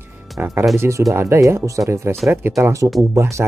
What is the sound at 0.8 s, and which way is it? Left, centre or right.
Speech, right.